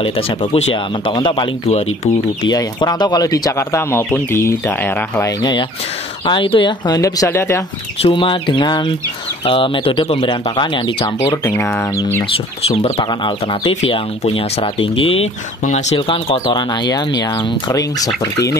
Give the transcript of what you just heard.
Kualitasnya bagus ya, mentok-mentok paling Rp2.000 ya. Kurang tahu kalau di Jakarta maupun di daerah lainnya ya. Nah, itu ya, Anda bisa lihat ya, cuma dengan metode pemberian pakan yang dicampur dengan sumber pakan alternatif yang punya serat tinggi, menghasilkan kotoran ayam yang kering seperti ini.